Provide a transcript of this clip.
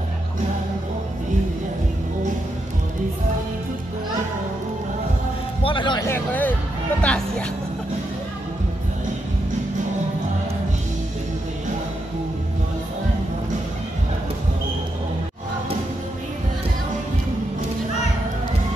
มองหน่อยๆแรงเลยน้ำตาเสีย